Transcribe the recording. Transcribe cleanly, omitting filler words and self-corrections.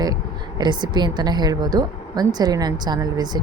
Recipe ಅಂತಲೇ ಹೇಳ್ಬೋದು. ಒಂದು ಸರಿ ನನ್ನ ಚಾನಲ್ ವಿಸಿಟ್.